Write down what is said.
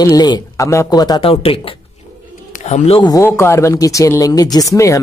लें। अब मैं आपको बताता हूं ट्रिक। हम लोग वो कार्बन की चेन लेंगे जिसमें हम।